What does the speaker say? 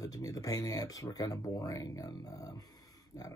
To me, the paint apps were kind of boring, and I don't